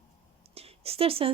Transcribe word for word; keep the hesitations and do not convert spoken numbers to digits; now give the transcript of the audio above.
İsterseniz.